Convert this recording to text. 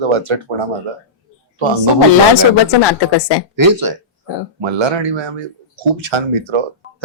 वाचटपणा माझा तो अंगभूत भाग आहे. मल्हार सोबतचं नातं कसं आहे? हेच आहे. मल्हार आणि मी आम्ही खूप छान मित्र आहोत.